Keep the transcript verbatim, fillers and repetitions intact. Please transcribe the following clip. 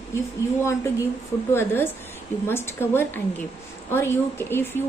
If you want to give food to others, you must cover and give. Or you, if you